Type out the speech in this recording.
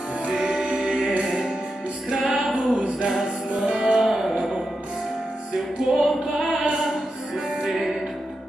Vê os cravos das mãos, seu corpo a sofrer.